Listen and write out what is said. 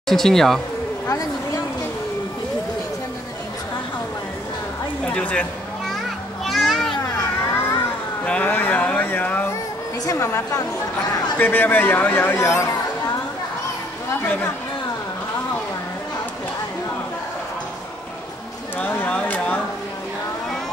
轻轻摇。好了，你不要推，等一下在那边好好玩啊！哎呀，就这样。摇摇摇。等一下，妈妈抱你。别别别，摇摇摇。别别。嗯，好好玩，好可爱哦。摇摇摇。